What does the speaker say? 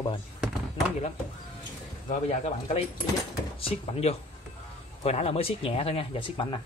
Bền, nóng dữ lắm. Rồi bây giờ các bạn có lấy siết mạnh vô. Hồi nãy là mới siết nhẹ thôi nha, giờ siết mạnh nè.